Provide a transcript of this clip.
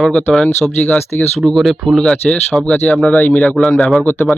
ব্যবহার করতে পারেন। সবজি গাছ থেকে শুরু করে ফুল গাছে, সব গাছে আপনারা এই মিরাকুলান ব্যবহার করতে পারেন।